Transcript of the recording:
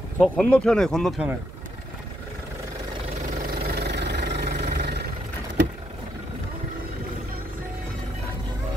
저 건너편에.